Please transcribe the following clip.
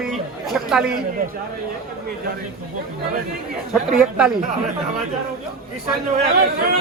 41, 36, 41.